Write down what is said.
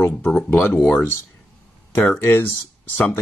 Blood Wars, there is something.